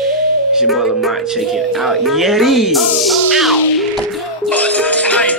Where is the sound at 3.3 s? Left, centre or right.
Centre.